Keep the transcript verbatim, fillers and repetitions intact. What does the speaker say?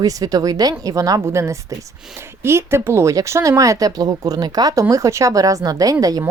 Світовий день, і вона буде нестись. І тепло. Якщо немає теплого курника, то ми хоча б раз на день даємо.